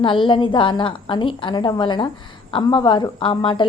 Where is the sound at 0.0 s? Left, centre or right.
Left.